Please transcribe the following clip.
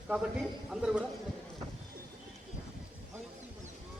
కాబట్టి అందరూ కూడా.